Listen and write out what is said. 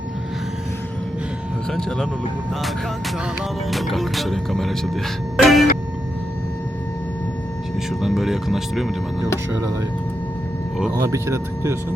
Hakan Çalhanoğlu burada. Bir dakika arkadaşlar, kamera açıldı ya. Şimdi şuradan böyle yakınlaştırıyor mu dümenden? Yok, şöyle dayı. Hop. Ama bir kere tıklıyorsun.